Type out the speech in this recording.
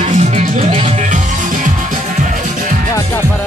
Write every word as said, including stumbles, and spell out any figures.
Va acá para.